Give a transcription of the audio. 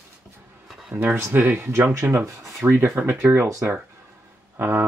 And there's the junction of three different materials there.